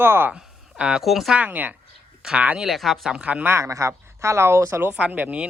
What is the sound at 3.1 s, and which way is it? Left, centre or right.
Speech, centre.